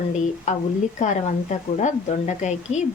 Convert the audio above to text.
ఆ ఉల్లికారం అంతా కూడా దొండకాయకి.